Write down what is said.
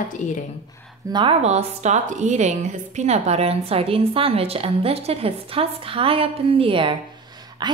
Eating. Narwhal stopped eating his peanut butter and sardine sandwich and lifted his tusk high up in the air. I